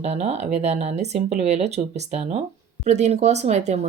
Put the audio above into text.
విధానాన్ని సింపుల్ వేలో చూపిస్తాను. ఇప్పుడు దీనికోసం అయితే.